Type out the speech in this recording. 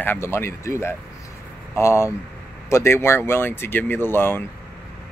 Have the money to do that. But they weren't willing to give me the loan.